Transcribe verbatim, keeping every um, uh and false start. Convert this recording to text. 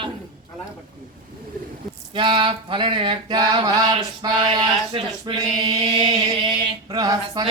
అలాగే పట్టుకుంది. యా ఫలినేత్యా మహాపుష్పాయాశ్చ పుష్పిణీ బృహస్పతి.